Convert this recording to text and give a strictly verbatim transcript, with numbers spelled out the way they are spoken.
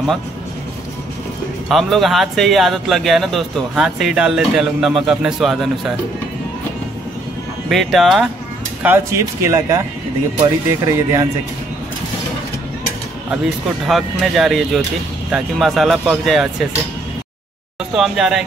नमक। हम लोग हाथ से ही आदत लग गया है ना दोस्तों, हाथ से ही डाल लेते हैं लोग नमक अपने स्वाद अनुसार। बेटा खाओ चिप्स केला का। ये देखिए परी देख रही है ध्यान से। अभी इसको ढकने जा रही है ज्योति ताकि मसाला पक जाए अच्छे से। दोस्तों हम जा रहे हैं।